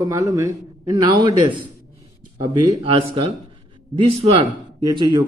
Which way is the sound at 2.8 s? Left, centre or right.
Right.